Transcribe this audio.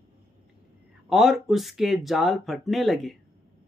और उसके जाल फटने लगे।